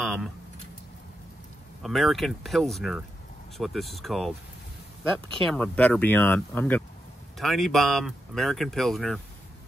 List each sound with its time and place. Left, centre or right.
0.0 s a sound: centre
1.8 s speech: centre
5.4 s speech: centre